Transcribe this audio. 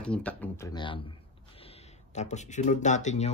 Yung tatlong tray na yan. Tapos isunod natin yung